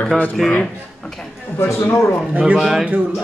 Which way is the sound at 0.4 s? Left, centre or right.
Centre.